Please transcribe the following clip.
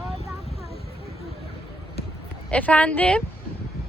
Efendim?